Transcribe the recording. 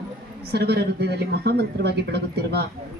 ಸರ್ವರ ಹೃದಯದಲ್ಲಿ ಮಹಾಮಂತ್ರವಾಗಿ ಬೆಳಗುತ್ತಿರುವ.